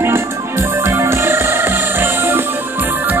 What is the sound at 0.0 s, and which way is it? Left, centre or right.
Music, right.